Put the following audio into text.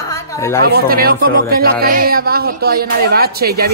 El iPhone vos te veo como que es la calle de abajo, toda llena de baches. Ya.